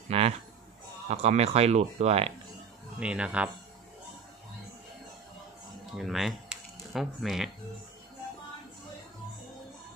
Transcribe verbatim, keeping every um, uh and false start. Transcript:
นะ แล้วก็ไม่ค่อยหลุดด้วย นี่นะครับ เห็นไหมโอ้แหม